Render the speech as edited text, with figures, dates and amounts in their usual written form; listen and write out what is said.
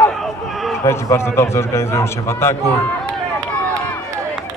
Szwedzi bardzo dobrze organizują się w ataku.